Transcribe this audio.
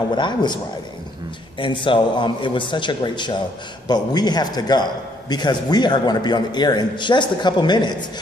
What I was writing. And so it was such a great show. But we have to go because we are going to be on the air in just a couple minutes.